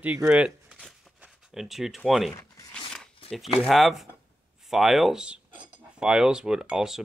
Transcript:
Grit and 220. If you have files, files would also